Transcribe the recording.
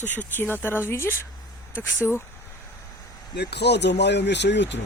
Coś odcina teraz, widzisz? Tak z tyłu. Jak chodzą, mają jeszcze jutro.